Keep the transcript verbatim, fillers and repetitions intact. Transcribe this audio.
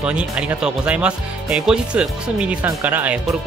当にありがとうございます。えー、後日、コスミリさんから、えー、ポルコ